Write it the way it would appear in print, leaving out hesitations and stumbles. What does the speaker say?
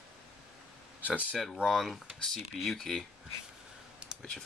So it said wrong CPU key, which if